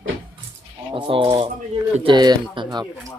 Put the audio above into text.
ปะซอพี่เจนนะครับ